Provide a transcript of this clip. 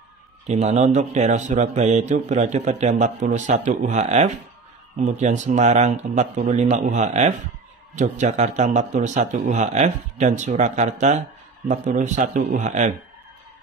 Di mana untuk daerah Surabaya itu berada pada 41 UHF, kemudian Semarang 45 UHF, Yogyakarta 41 UHF, dan Surakarta 41 UHF.